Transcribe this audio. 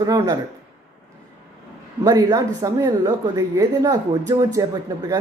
ఉన్నారు. మరి ఇలాంటి సమయంలో కొద్దిగా ఏదైనా ఒక ఉద్యమం చేపట్టినప్పుడు కానీ.